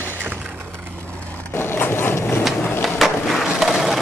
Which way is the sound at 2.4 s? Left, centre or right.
Centre.